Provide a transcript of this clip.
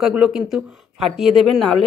কিন্তু ফাটিয়ে দেবেন, নাহলে।